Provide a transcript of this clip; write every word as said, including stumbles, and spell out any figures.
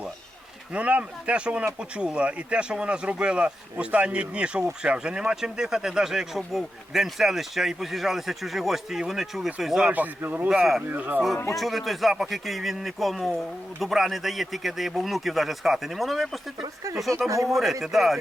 Ну нам те, що вона почула, і те, що вона зробила в останні дні, що взагалі вже нема чим дихати, навіть якщо був день селища і поз'їжджалися чужі гості, і вони чули той запах. Польщі, з Білорусі Да, приїжджали. по- почули той запах, який він нікому добра не дає, тільки дає, бо внуків навіть з хати не можна випустити. То що там Розкажи, вікна не можна говорити? Да.